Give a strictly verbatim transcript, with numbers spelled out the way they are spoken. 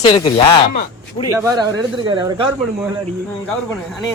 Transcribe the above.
எடுக்கிறியா? ஆமா, புரி. பாரு, அவர் எடுத்திருக்காரு. அவரை கவர் பண்ணு முதல்ல. அடி. கவர் பண்ணு அண்ணே.